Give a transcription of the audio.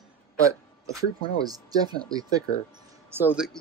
But the 3.0 is definitely thicker. So the